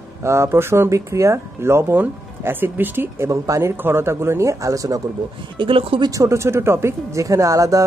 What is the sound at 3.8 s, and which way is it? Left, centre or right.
A woman's voice, right.